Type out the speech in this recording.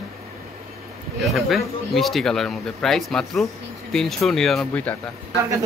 এটা থাকবে মিষ্টি কালারের মধ্যে, প্রাইস মাত্র 399 টাকা।